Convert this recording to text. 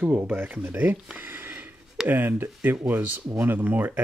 Tool back in the day. And it was one of the more